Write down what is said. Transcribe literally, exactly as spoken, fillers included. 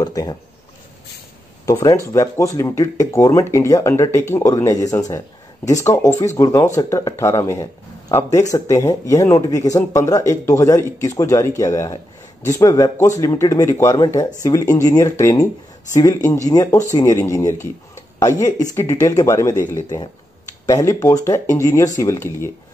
करते हैं। तो फ्रेंड्स, वैपकोस लिमिटेड एक government India undertaking organisation है जिसका ऑफिस गुड़गांव सेक्टर अठारह में है। आप देख सकते हैं यह नोटिफिकेशन पंद्रह एक दो हज़ार इक्कीस को जारी किया गया है, जिसमें वैपकोस लिमिटेड में रिक्वायरमेंट है civil engineer trainee, civil engineer और सीनियर इंजीनियर की। आइए इसकी डिटेल के बारे में देख लेते हैं। पहली पोस्ट है इंजीनियर सिविल के लिए।